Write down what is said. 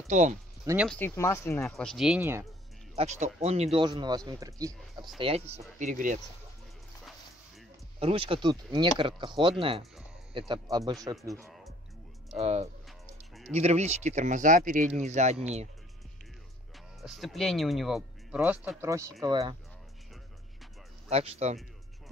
Потом, на нем стоит масляное охлаждение, так что он не должен у вас ни при каких обстоятельствах перегреться. Ручка тут не короткоходная, это большой плюс. Гидравлические тормоза передние и задние. Сцепление у него просто тросиковое. Так что.